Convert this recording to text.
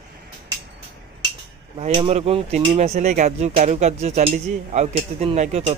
ଭାଇ ଆମର କୁହନ୍ତୁ, 3 ମାସ ହେଲା କାରୁକାର୍ଯ୍ୟ ଚାଲିଛି, ଆଉ କେତେ ଦିନ ଲାଗିବ?